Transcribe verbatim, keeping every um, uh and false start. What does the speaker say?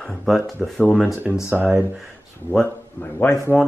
But the filaments inside is what my wife wanted.